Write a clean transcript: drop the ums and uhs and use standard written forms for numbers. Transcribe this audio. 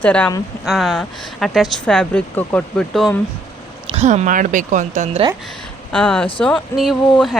ಥರ attach fabric ಕೊಟ್ಬಿಟ್ಟು ಮಾಡಬೇಕು ಅಂತಂದರೆ. ಸೊ ನೀವು.